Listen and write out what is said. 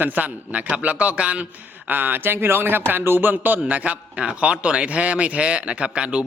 สั้นๆนะครับแล้วก็การ แจ้งพี่น้องนะครับการดูเบื้องต้นนะครับคอร์สตัวไหนแท้ไม่แท้นะครับการดู